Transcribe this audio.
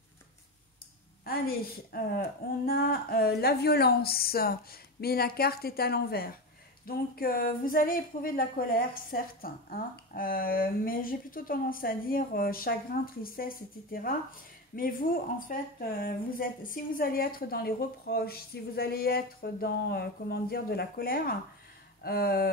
Allez, on a la violence, mais la carte est à l'envers. Donc, vous allez éprouver de la colère, certes, hein, mais j'ai plutôt tendance à dire chagrin, tristesse, etc. Mais vous, en fait, si vous allez être dans les reproches, si vous allez être dans, comment dire, de la colère,